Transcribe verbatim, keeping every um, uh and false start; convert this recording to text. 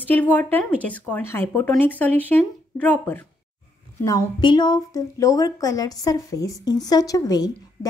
Distilled water, which is called hypotonic solution, dropper. Now peel off the lower colored surface in such a way that